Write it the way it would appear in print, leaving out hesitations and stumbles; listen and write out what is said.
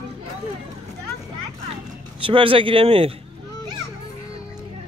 Çi berze kiriye Emir?